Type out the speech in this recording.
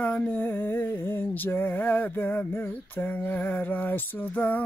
İnceden öter, ay sudan.